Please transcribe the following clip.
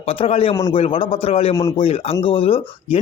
பத்திரகாளி அம்மன் கோயில், வடபத்திரகாளி அம்மன் கோயில், அங்கே ஒரு